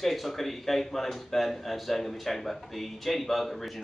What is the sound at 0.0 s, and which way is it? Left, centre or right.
Speech, centre.